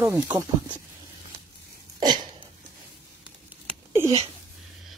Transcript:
Rọ mwẹ compound. Yeah.